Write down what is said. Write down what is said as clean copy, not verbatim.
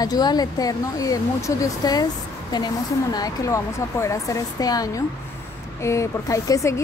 Ayuda del Eterno y de muchos de ustedes tenemos emuná de que lo vamos a poder hacer este año, porque hay que seguir.